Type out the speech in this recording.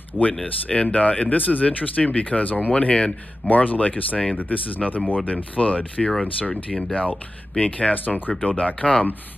Witness. And this is interesting because on one hand, Marszalek is saying that this is nothing more than FUD, fear, uncertainty, and doubt, being cast on Crypto.com.